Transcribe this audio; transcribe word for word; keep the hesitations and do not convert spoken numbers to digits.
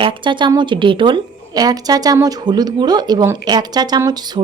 এক চা চামচ ডেটল, এক চা চামচ হলুদ গুঁড়ো এবং এক চা চামচ।